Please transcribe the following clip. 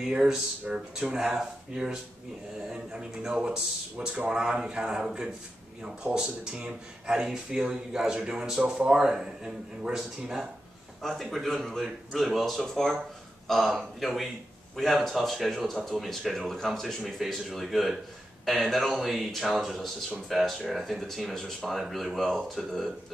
Years or 2.5 years, and I mean, you know what's going on. You kind of have a good pulse of the team. How do you feel you guys are doing so far, and where's the team at? I think we're doing really, really well so far. We have a tough schedule, a tough dual meet schedule. The competition we face is really good, and that only challenges us to swim faster. And I think the team has responded really well to the